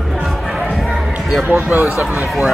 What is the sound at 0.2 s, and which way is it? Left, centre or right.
Music, centre.